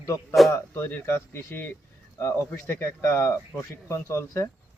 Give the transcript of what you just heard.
উদ্যোক্তা তৈরির কাজ কৃষি অফিস থেকে একটা প্রশিক্ষণ চলছে।